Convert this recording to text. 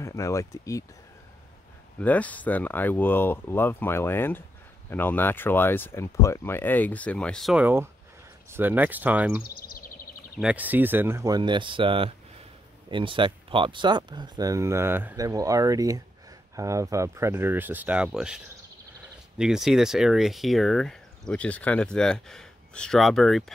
And I like to eat this, then I will love my land and I'll naturalize and put my eggs in my soil so that next time, next season, when this insect pops up, then we'll already have predators established. You can see this area here, which is kind of the strawberry.